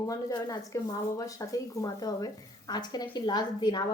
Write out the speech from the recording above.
ঘুমানো যাবে না, আজকে মা বাবার সাথেই ঘুমাতে হবে। আজকে নাকি লাস্ট দিন, আবার।